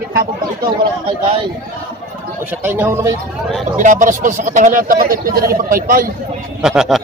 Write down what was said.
Habang pa ito, walang kakain-kain. O siya tayo nga ho na may pag binabaras pa sa katanghalian, dapat ay pwede rin ipagpaypay.